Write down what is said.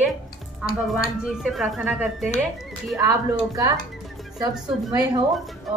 हम भगवान जी से प्रार्थना करते हैं कि आप लोगों का सब शुभमय हो।